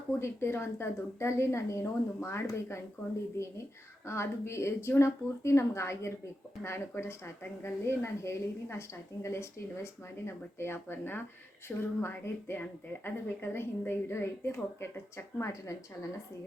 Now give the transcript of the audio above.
ಕೂಡಿಟ್ಟಿರೋಂಥ ದುಡ್ಡಲ್ಲಿ ನಾನು ಏನೋ ಒಂದು ಮಾಡ್ಬೇಕು ಅಂದ್ಕೊಂಡಿದ್ದೀನಿ. ಅದು ಜೀವನ ಪೂರ್ತಿ ನಮ್ಗೆ ಆಗಿರಬೇಕು. ನಾನು ಕೂಡ ಸ್ಟಾರ್ಟಿಂಗಲ್ಲಿ ನಾನು ಹೇಳೀನಿ, ನಾನು ಸ್ಟಾರ್ಟಿಂಗಲ್ಲಿ ಎಷ್ಟು ಇನ್ವೆಸ್ಟ್ ಮಾಡಿ ನಾನು ಬಟ್ಟೆ ವ್ಯಾಪಾರನ ಶುರು ಮಾಡಿದ್ದೆ ಅಂತೇಳಿ. ಅದು ಬೇಕಾದರೆ ಹಿಂದೆ ವಿಡಿಯೋ ಐತಿ, ಹೋಗಿ ಕೆಟ್ಟ ಚೆಕ್ ಮಾಡಿರಿ ನನ್ನ ಚಾನಲ್ನ. ಸಿಗುತ್ತೆ.